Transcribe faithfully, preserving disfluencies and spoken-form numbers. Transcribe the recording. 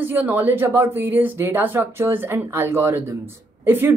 Your knowledge about various data structures and algorithms. If you